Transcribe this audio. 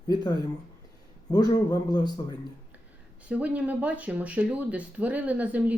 Вітаємо! Божого вам благословення! Сьогодні ми бачимо, що люди створили на землі.